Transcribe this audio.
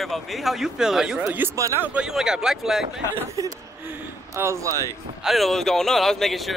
About me? How you feeling? How you feel? You spun out, bro. You ain't got black flag, man. I was like, I didn't know what was going on. I was making sure.